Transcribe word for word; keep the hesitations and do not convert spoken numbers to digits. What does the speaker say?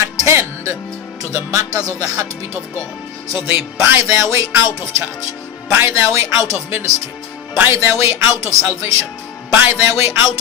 Attend to the matters of the heartbeat of God. So they buy their way out of church, buy their way out of ministry, buy their way out of salvation, buy their way out.